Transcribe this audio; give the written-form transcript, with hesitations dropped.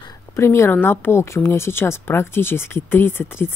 К примеру, на полке у меня сейчас практически 30-35